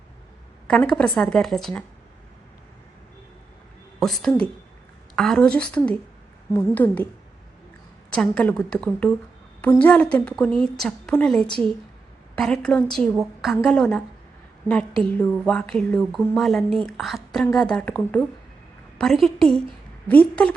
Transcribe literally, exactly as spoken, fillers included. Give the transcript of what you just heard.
కనకప్రసాద్ గారి రచన. వస్తుంది, ఆ రోజొస్తుంది, ముందుంది. చంకలు గుద్దుకుంటూ పుంజాలు తెంపుకుని చప్పున లేచి పెరట్లోంచి ఒక్కంగలోన నట్టిల్లు వాకిళ్ళు గుమ్మాలన్నీ ఆత్రంగా దాటుకుంటూ పరుగెట్టి వీత్తలు.